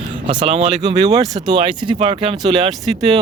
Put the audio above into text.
আসসালামু আলাইকুম ভিউয়ার্স। তো আইসিটি পার্কে আমি চলে আসছি। তো।